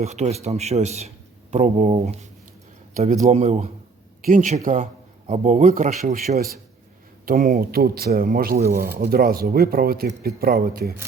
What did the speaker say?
Хтось там щось пробував та відломив кінчика або викрашив щось. Тому тут це можливо одразу виправити, підправити.